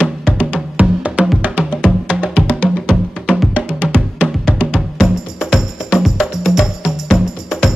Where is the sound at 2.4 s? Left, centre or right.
Centre.